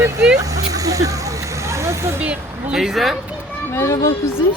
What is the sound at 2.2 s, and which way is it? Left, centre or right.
Speech, centre.